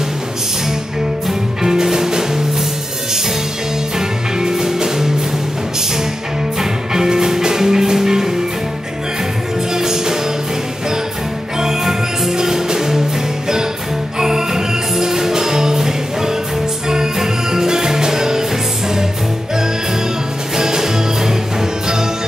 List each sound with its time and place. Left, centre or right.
1.6 s music: centre
4.4 s music: centre
6.6 s music: centre
9.8 s music: centre
11.6 s music: centre
14.2 s music: centre
20.5 s music: centre